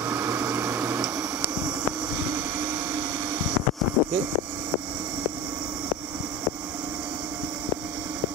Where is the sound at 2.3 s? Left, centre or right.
Right.